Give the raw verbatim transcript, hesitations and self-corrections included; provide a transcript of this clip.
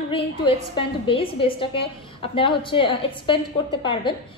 Ring to expand base, বেসটাকে আপনারা হচ্ছে expand করতে পারবেন।